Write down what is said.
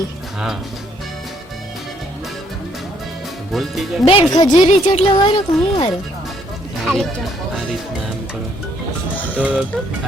હા, બોલતી જા. બેન, ખજૂરી ચોટલો વાળો કે હું વાળો? આ રીતના આમ કરો તો.